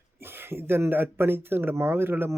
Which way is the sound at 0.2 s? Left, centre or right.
Right.